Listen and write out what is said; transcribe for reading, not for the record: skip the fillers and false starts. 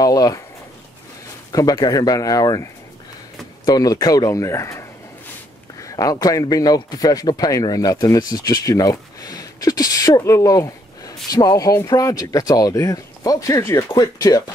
I'll come back out here in about an hour and throw another coat on there. I don't claim to be no professional painter or nothing. This is just, you know, just a short little old small home project. That's all it is. Folks, here's your quick tip.